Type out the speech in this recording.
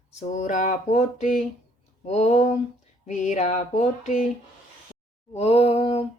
சூரா போற்றி. ஓம் வீரா போற்றி. ஓம்.